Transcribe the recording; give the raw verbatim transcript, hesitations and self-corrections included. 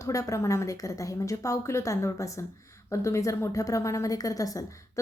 थोड्या प्रमाणामध्ये करत आहे, म्हणजे पाव किलो तांदूळपासून. पण तुम्ही जर मोठ्या प्रमाणामध्ये करत असाल तर.